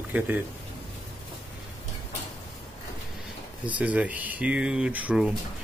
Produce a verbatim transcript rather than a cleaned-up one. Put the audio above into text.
Look at it. This is a huge room.